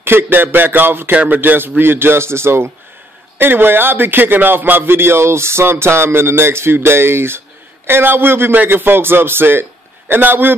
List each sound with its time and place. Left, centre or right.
0.0 s a man's voice: right